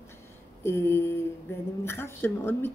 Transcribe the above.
ואני מניחה שמאוד.